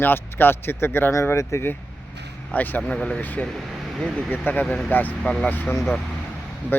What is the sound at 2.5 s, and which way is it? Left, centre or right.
Speech, left.